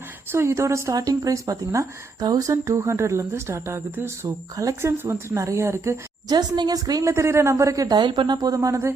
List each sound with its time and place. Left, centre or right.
0.3 s speech: right
2.6 s speech: right
6.2 s speech: right
7.1 s speech: right
7.9 s speech: right